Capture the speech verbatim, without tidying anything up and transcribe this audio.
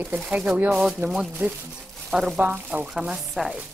الحاجة ويقعد لمدة أربع أو خمس ساعات.